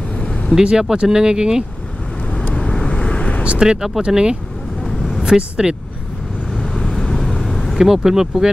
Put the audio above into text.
Di siapa jenenge iki? Street apa jenenge? Fish Street. Ki mobil mlebu.